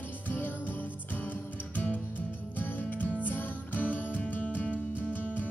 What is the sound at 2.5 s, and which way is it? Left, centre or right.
Music, left.